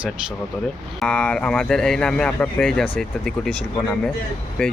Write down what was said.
Set সহ ধরে। আর আমাদের এই নামে আপনার পেজ আছে, ইত্যাদি কুটির শিল্প নামে পেজ।